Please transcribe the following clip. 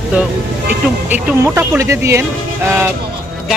তো একটু একটু মোটা পলিতে দিয়েন।